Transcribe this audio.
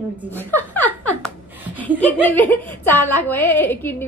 Kidney 4 lakh भए kidney.